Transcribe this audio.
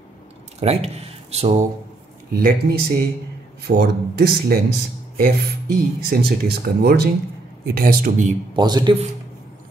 Right? So let me say for this lens, FE, since it is converging, it has to be positive.